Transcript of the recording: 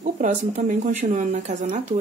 O próximo também continuando na Casa Natura.